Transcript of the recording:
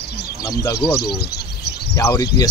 ನಮ್ದಾಗೂ ಅದು ಯಾವ ರೀತಿಯ.